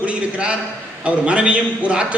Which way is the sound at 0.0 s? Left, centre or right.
Centre.